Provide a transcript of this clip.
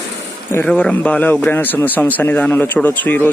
ఎర్రవరం బాల ఉగ్రనరసింహస్వామి సన్నిధానంలో చూడొచ్చు. ఈరోజు.